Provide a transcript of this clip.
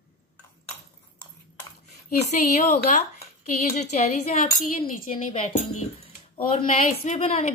इससे ये होगा कि ये जो चेरीज हैं आपकी ये नीचे नहीं बैठेंगी। और मैं इसमें बनाने